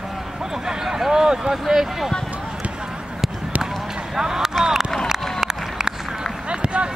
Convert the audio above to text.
Chodź, ważniejsze.